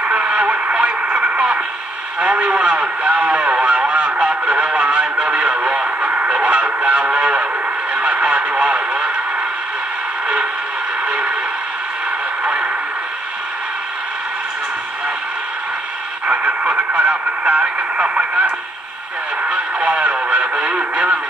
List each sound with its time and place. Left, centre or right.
0.0 s radio: right
6.0 s a sound: right
7.9 s radio: right
10.2 s a sound: right
16.3 s radio: right
19.5 s radio: right